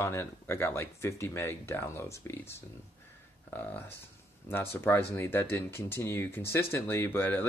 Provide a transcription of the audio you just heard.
On it, I got like 50 meg download speeds, and not surprisingly, that didn't continue consistently, but at